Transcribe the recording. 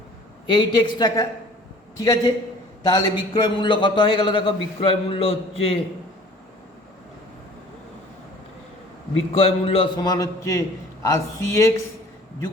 8x টাকা, ঠিক আছে? তাহলে বিক্রয় মূল্য কত হয়ে গেল দেখো, বিক্রয় মূল্য সমান হচ্ছে 80x।